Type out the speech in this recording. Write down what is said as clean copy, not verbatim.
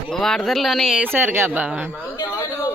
వరదల్లోనే వేసారు బావా.